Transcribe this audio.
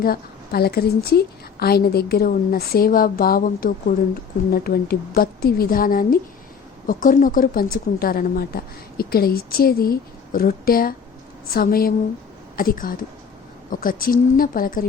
పలకరించి ఆయన దగ్గర ఉన్న సేవా భావంతో కూడుకున్నటువంటి భక్తి విధానాన్ని ఒకరినొకరు పంచుకుంటారనమాట. ఇక్కడ ఇచ్చేది రొట్టె, సమయము అది కాదు, ఒక చిన్న పలకరింపు.